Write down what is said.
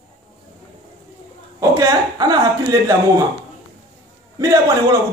Ok, ana hakili le bila mɔ ma. Mi de bɔ ni wɔlɔ.